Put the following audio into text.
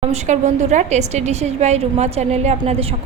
নমস্কার বন্ধুরা, tasty dishes by Ruma চ্যানেলে আপনাদের সকল।